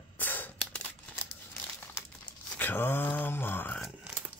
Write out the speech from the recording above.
Come on.